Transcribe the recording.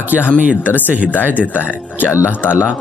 वाक़या हमें ये दर्स हिदायत देता है कि अल्लाह ताला।